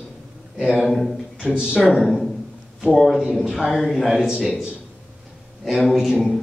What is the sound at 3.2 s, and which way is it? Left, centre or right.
Speech, centre.